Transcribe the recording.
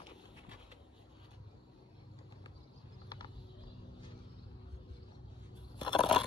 (no speech)